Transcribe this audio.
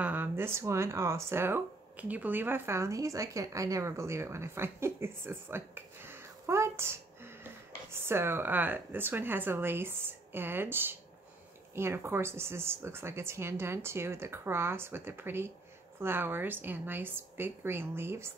This one also. Can you believe I found these? I never believe it when I find these. It's like, what? So this one has a lace edge. And of course, this looks like it's hand done too. The cross with the pretty flowers and nice big green leaves.